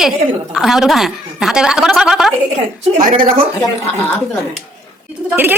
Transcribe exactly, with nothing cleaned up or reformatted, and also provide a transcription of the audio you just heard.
হ্যাঁ, ওটা, হ্যাঁ, হাতে করো করো করো করো। পায়ে রাখো। এদিকে।